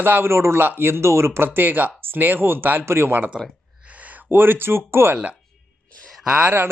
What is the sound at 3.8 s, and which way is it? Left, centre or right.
Speech, right.